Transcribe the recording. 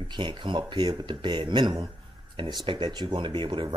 You can't come up here with the bare minimum and expect that you're going to be able to.